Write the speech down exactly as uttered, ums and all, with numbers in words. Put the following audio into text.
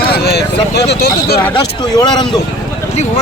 September August ಏಳರಂದು.